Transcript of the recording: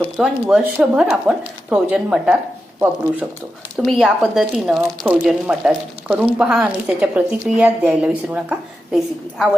शकतो आणि वर्षभर आपण फ्रोजन मटार वापरू शकतो. तुम्ही या पद्धतीनं फ्रोजन मटार करून पहा आणि त्याच्या प्रतिक्रिया द्यायला विसरू नका. रेसिपी आवड.